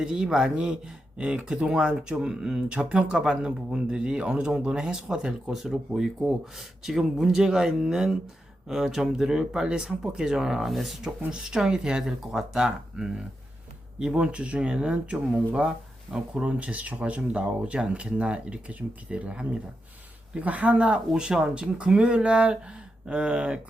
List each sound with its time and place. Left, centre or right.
0.0 s speech: centre
10.7 s speech: centre
11.3 s speech: centre